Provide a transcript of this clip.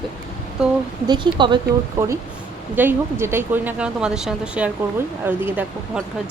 তো দেখি কবে কেউ করি। যাই হোক, যেটাই করি না কেন তোমাদের সঙ্গে তো শেয়ার করবোই। আর ওইদিকে দেখো ঘর ঠর।